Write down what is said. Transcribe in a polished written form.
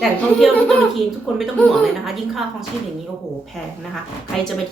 แหล่งท่องเที่ยวที่ตุรกีทุกคนไม่ต้องห่วงเลยนะคะ ยิ่งค่าครองชีพอย่างนี้โอ้โหแพงนะคะ ใครจะไป